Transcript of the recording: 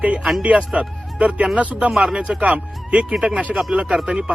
काही अंडी असतात तर त्यांना सुद्धा मारण्याचं काम हे कीटकनाशक आपल्याला करताना.